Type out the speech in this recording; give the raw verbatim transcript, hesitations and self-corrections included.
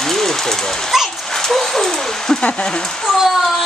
Beautiful, buddy. That's cool. Whoa.